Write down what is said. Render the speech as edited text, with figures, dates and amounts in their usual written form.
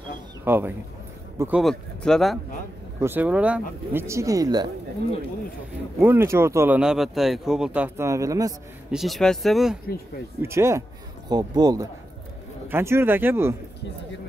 Xo'p aka. Bu Cobalt sizlardan ko'rsak bo'ladimi? Necha ekan yillar? 13 o'rtoqlar, navbatdagi Cobalt avtomobilimiz. Nechinchi pozitsiya bu? 3-pozitsiya. 3 a? Xo'p, bo'ldi. Qancha yurdi aka bu?